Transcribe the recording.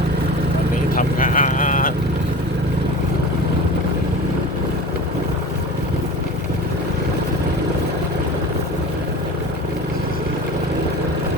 วันนี้ทำงาน